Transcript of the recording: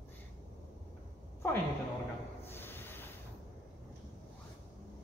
Fajnie ten organ.